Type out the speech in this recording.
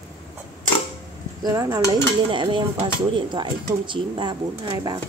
Rồi bác nào lấy thì liên hệ với em qua số điện thoại 093423.